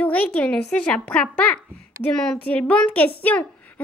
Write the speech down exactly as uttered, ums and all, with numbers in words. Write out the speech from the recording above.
Qu'il ne s'échappera pas? Demande-t-il. Bonne question.